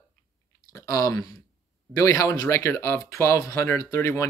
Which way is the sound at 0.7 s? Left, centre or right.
Left.